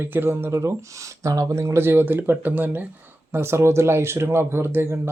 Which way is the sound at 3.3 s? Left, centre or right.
Right.